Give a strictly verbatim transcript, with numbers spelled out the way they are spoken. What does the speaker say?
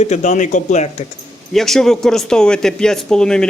Даний комплектик. Якщо ви використовуєте п'ять з половиною.